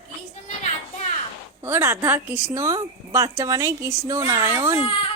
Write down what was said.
ও রাধা কৃষ্ণ, বাচ্চা মানেই কৃষ্ণ নারায়ণ।